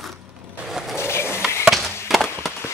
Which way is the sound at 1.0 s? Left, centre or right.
Left.